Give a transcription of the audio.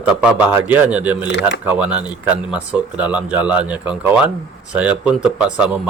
Betapa bahagianya dia melihat kawanan ikan masuk ke dalam jalannya, kawan-kawan. Saya pun terpaksa.